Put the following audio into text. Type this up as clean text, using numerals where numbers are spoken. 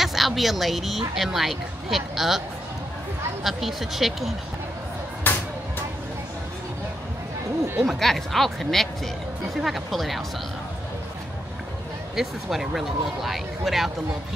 Guess I'll be a lady and like pick up a piece of chicken. Ooh, oh my God, it's all connected. Let's see if I can pull it out some. This is what it really looked like without the little